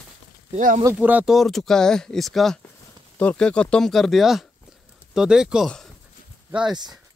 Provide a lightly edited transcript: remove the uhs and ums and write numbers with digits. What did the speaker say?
ये हम लोग पूरा तोड़ चुका है, इसका तोड़ के खत्म कर दिया। तो देखो गाइस।